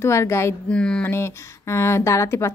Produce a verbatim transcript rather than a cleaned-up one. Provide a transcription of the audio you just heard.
আর গায়ে মানে দাঁড়াতে পারছি।